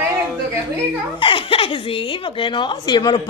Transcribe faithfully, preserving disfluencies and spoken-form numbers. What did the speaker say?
Esto, qué rico. Sí, ¿por qué no? Si yo me los